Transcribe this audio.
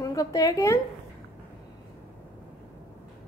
Wanna go up there again?